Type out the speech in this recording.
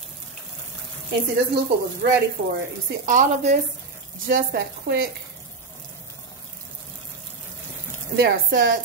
And you see, this loofah was ready for it. You see all of this just that quick. There are suds.